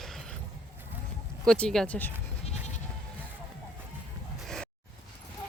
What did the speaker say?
কচি গাছ।